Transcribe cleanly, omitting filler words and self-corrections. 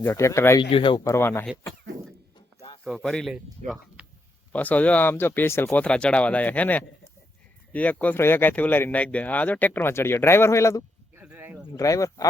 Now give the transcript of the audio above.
જો ટ્રેક્ટર આવી ગયું છે, એવું ભરવાના છે તો ભરી લે. જો પાછો જો આમ જો સ્પેશિયલ કોથરા ચડાવવા જાય છે ને, એક કોથરો એક હાથે ઉલારી નાખી દે. આ જો ટ્રેક્ટરમાં ચડ્યો. ડ્રાઈવર હોય તું ડ્રાઈવર.